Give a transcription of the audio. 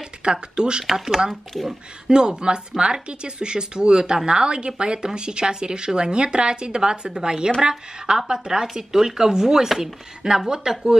Как тушь от Lancôme. Но в масс-маркете существуют аналоги, поэтому сейчас я решила не тратить 22 евро, а потратить только 8 на вот такую.